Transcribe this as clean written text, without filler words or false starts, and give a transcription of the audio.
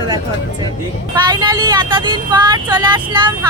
দেখা হচ্ছে। ফাইনালি এতদিন পর চলে আসলাম।